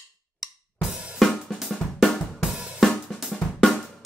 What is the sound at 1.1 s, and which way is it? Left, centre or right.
Drum kit, centre.